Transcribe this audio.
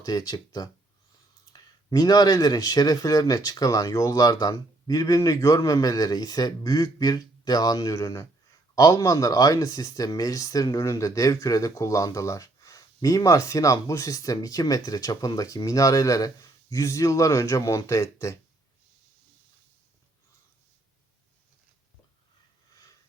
Ortaya çıktı. Minarelerin şerefelerine çıkılan yollardan birbirini görmemeleri ise büyük bir dehanın ürünü. Almanlar aynı sistemi meclislerin önünde dev kürede kullandılar. Mimar Sinan bu sistemi 2 metre çapındaki minarelere yüzyıllar önce monte etti.